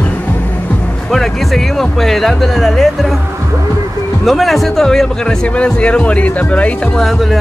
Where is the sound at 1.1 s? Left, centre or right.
Centre.